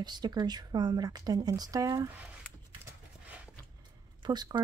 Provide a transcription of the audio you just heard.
Stickers from Rakuten and Tsutaya. Postcard.